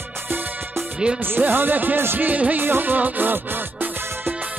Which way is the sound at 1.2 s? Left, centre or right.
Right.